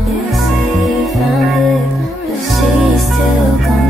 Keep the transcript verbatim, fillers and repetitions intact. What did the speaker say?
Safe out here, but she's still gonna.